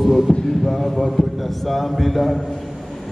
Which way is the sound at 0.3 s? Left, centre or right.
Left.